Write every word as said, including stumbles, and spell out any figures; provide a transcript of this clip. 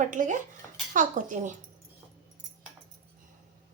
ಬಟ್ಲಿಗೆ ಹಾಕ್ಕೋತೀನಿ.